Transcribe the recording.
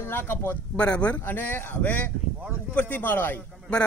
ના કપોત. બરાબર. અને હવે ઉપરથી માળો આવી. બરાબર.